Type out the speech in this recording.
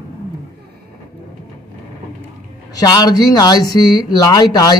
Charging IC, light